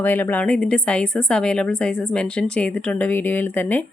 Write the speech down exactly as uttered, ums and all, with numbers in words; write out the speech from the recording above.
Available ആണ്. ഇതിന്റെ sizes, available sizes mention ചെയ്തിട്ടുണ്ട് വീഡിയോയിൽ തന്നെ.